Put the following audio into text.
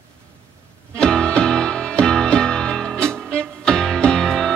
(no speech)